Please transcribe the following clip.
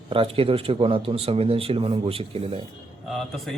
राजकीय दृष्टिकोनातून संवेदनशील म्हणून घोषित केलेलं आहे? तसं.